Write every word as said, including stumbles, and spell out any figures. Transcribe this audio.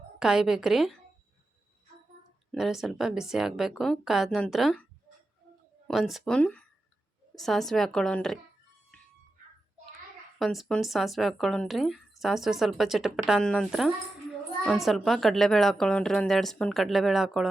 ಕಾಯ್ಬೇಕು ರೀ. ಅಂದರೆ ಸ್ವಲ್ಪ ಬಿಸಿ ಆಗಬೇಕು. ಕಾದ ನಂತರ ಒಂದು ಸ್ಪೂನ್ ಸಾಸಿವೆ ಹಾಕ್ಕೊಳ್ಳೋಣ ರೀ. ಒಂದು ಸ್ಪೂನ್ ಸಾಸಿವೆ ಹಾಕ್ಕೊಳ್ಳೋಣ ರೀ. ಸಾಸಿವೆ ಸ್ವಲ್ಪ ಚಟಪಟ ಅಂದ ನಂತರ ಒಂದು ಸ್ವಲ್ಪ ಕಡಲೆಬೇಳೆ ಹಾಕ್ಕೊಳ್ಳೋಣ ರೀ. ಒಂದು ಎರಡು ಸ್ಪೂನ್ ಕಡಲೆಬೇಳೆ ಹಾಕ್ಕೊಳ್ಳೋಣ.